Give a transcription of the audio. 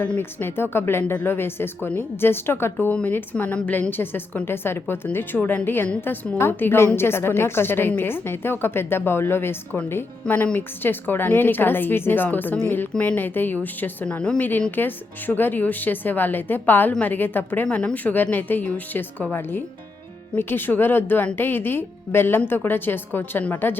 మిక్స్ని అయితే ఒక బ్లెండర్లో వేసేసుకొని జస్ట్ ఒక 2 మినిట్స్ మనం బ్లెండ్ చేసేసుకుంటే సరిపోతుంది. చూడండి ఎంత స్మూత్గా బ్లెండ్ చేసుకున్న కస్టర్డ్ మిక్స్ని అయితే ఒక పెద్ద బౌల్లో వేసుకోండి. మనం మిక్స్ చేసుకోవడానికి నేను ఇక్కడ చాలా స్వీట్నెస్ కోసం మిల్క్ మేడ్ అయితే యూజ్ చేస్తున్నాను. మీరు in case sugar use చేసే వాళ్ళైతే పాలు మరిగేటప్పుడే మనం షుగర్ని అయితే యూజ్ చేసుకోవాలి. మీకు షుగర్ వద్దు అంటే ఇది బెల్లంతో కూడా చేసుకోవచ్చు అనమాట.